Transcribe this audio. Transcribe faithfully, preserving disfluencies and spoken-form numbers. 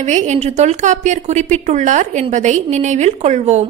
என்று தொல்காப்பியர் குறிப்பிட்டுள்ளார் என்பதை நினைவில் கொள்வோம்.